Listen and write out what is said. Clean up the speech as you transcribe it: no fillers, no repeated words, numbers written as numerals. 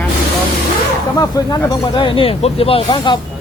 จะมาฝึกงานกับผมก็ได้นี่ผมจะบอกให้ฟังครับ